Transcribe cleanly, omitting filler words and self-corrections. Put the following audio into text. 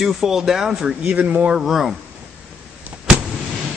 Do fold down for even more room.